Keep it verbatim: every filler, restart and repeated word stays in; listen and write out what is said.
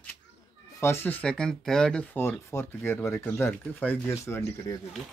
First, second, third, four fourth gear வரைக்கும் தான் இருக்குது. ஃபைவ் கியர்ஸ் வண்டி கிடையாது இது.